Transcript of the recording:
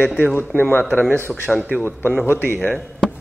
लेते हो उतने मात्रा में सुख शांति उत्पन्न होती है।